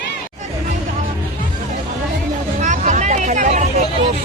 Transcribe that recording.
आता खाल्ला.